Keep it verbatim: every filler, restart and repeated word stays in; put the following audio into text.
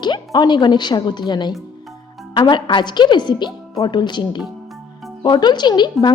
অনেক অনেক স্বাগত জানাই। আমার আজকের রেসিপি পটল চিংড়ি। পটল চিংড়ি।